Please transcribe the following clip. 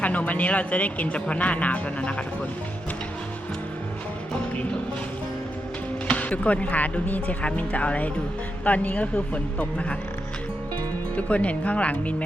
ขนมอันนี้เราจะได้กินเฉพาะหน้าหนาวเท่านั้นนะคะทุกคน ทุกคนคะดูนี่สิคะมินจะเอาอะไรให้ดู ตอนนี้ก็คือฝนตกนะคะ ทุกคนเห็นข้างหลังมินไหม?